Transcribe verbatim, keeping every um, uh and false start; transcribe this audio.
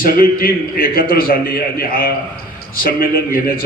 सगळी टीम एकत्र झाली आणि हा संमेलन घेण्याचं.